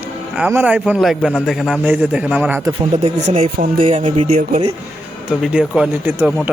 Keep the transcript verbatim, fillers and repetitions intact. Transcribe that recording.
আমার আইফোন লাগবে না। দেখেন আমি এই যে দেখেন আমার হাতে ফোনটা দেখতেছেন, এই ফোন দিয়ে আমি ভিডিও করি। তো ভিডিও কোয়ালিটি তো মোটা।